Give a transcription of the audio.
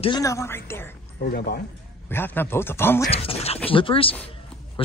There's another one right there. Are we gonna buy? We have not both of them. What the flippers?